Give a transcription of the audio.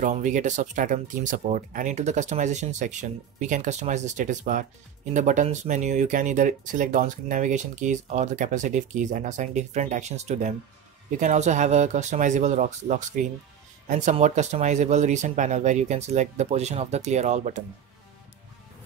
ROM, we get a Substratum theme support, and into the customization section, we can customize the status bar. In the buttons menu, you can either select the on-screen navigation keys or the capacitive keys and assign different actions to them. You can also have a customizable lock screen and somewhat customizable recent panel where you can select the position of the clear all button.